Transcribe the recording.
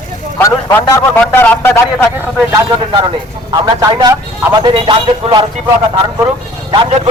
মানুষ ঘন্টার পর ঘন্টা রাস্তায় দাঁড়িয়ে থাকে শুধু এই যানজটের কারণে। আমরা চাই না আমাদের এই যানজটগুলো আরো তীব্র আকার ধারণ করুক। যানজট।